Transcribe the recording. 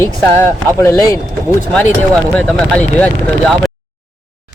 રિક્ષા આપણે લઈને બૂચ મારી દેવાનું છે. તમે ખાલી જોયા જ કરો. આપણે.